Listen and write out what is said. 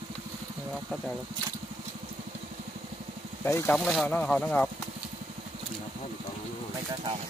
Ngọt quá trời luôn. Để trống đấy thôi, nó hồi nó ngọt. Mấy cái sau này.